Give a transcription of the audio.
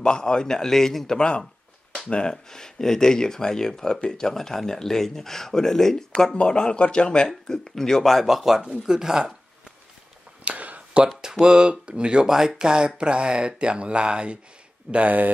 បោះឲ្យអ្នកលេងហ្នឹងតែម្ដងណា។ និយាយទៅយើងខ្មែរយើងប្រើពាក្យចឹងថាអ្នកលេង អូអ្នកលេងគាត់មកដល់គាត់ចឹងមែន គឺនយោបាយរបស់គាត់គឺថាគាត់ធ្វើនយោបាយកែប្រែទាំងឡាយដែល